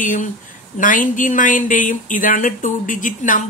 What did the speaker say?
99-ന്റെയും ഇതാണ് 2 digit number.